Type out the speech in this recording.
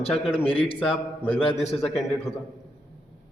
आमच्याकडे मेरिटचा नगराध्यक्षाचा कॅन्डिडेट होता.